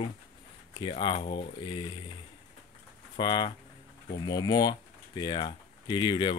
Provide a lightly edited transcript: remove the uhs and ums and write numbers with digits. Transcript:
Ki he ʻaho ʻe fā kuo mōmoa, pea liliu leva.